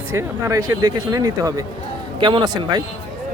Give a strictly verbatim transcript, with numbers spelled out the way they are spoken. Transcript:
আপনারা এসে দেখে শুনে নিতে হবে। কেমন আছেন ভাই?